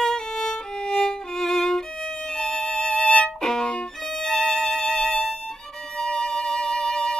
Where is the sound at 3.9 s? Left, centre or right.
Centre.